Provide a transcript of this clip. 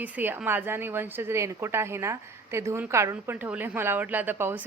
माझा आणि वंश रेनकोट आहे ना, ते धुवून काढून पण ठेवले. मला वाटलं आता पाऊस.